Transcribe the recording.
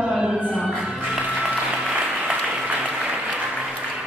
Paluca.